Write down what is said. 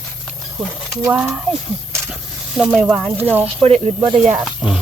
พุ่นว้าย หน่อไม้หวานพี่น้องบ่ได้อึดบ่ได้อยาก